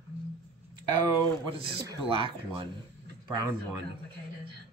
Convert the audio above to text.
Oh, what is this black one? Brown one.